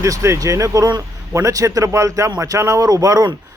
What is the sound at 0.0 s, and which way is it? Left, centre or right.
A man's voice, right.